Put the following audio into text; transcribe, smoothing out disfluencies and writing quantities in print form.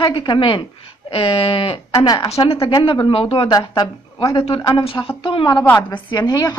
حاجة كمان، أنا عشان اتجنب الموضوع ده، طب واحدة تقول أنا مش هحطهم على بعض، بس يعني هي.